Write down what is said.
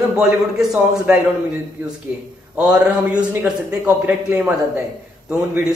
बॉलीवुड के songs background music use किए और हम यूज नहीं कर सकते, कॉपीराइट क्लेम आ जाता है। तो उन वीडियो।